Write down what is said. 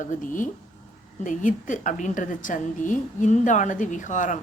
தகுதி. இந்த இத்து அப்படின்றது சந்தி, இந்தானது விகாரம்.